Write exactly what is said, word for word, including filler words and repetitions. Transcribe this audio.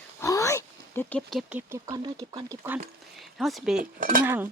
โอ้ยเดี๋ยวเก็บเก็บเก็บเก็บก่อนเด้อเก็บก่อนเก็บก่อน เฮาสิไปนั่ง